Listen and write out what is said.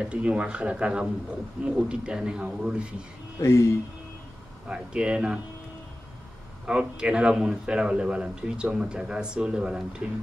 Teng wa akgela ka hara moru, moru o teteaneng haholo, lefifi. Wa kena, ha o kena ka mono fela, o lebala ntho e bitswang motlakase, o lebala ntho e.